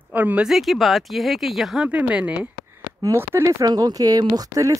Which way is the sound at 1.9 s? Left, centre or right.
Right.